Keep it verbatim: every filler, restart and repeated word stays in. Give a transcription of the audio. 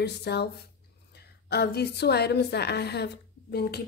Yourself of these two items that I have been keeping.